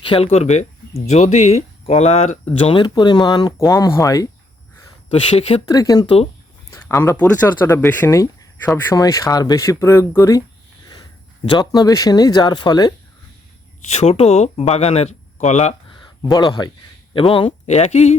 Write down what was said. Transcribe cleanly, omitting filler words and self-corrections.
খেয়াল করবে, যদি কলার জমির পরিমাণ কম হয় তো সেক্ষেত্রে কিন্তু আমরা পরিচর্যাটা বেশি নিই, সবসময় সার বেশি প্রয়োগ করি, যত্ন বেশি নিই, যার ফলে ছোট বাগানের কলা বড় হয়। এবং একই